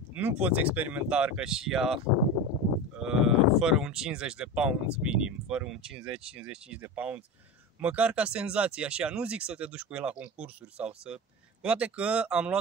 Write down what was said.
Nu poți experimenta arcășia fără un 50 de pounds minim, fără un 50-55 de pounds, măcar ca senzație, așa. Nu zic să te duci cu el la concursuri sau să... Cu toate că am luat